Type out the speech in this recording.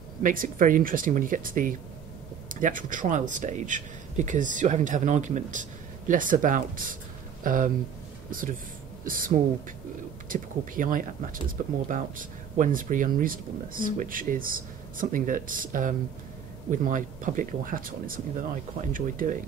Makes it very interesting when you get to the actual trial stage, because you're having to have an argument less about sort of small, typical PI matters, but more about Wednesbury unreasonableness, which is something that, with my public law hat on, is something that I quite enjoy doing.